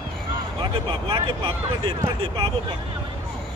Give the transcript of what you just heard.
Wak e pap, wak e pap, ta mand'é, ta mand'é, pa bo pa.